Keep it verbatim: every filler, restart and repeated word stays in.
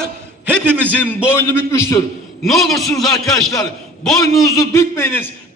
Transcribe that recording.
Hepimizin boynu bükmüştür. Ne olursunuz arkadaşlar, boynunuzu bükmeyiniz.